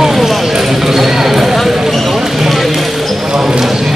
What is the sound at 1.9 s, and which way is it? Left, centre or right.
Basketball bounce, centre.